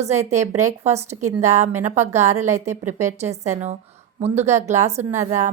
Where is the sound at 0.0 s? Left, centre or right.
Right.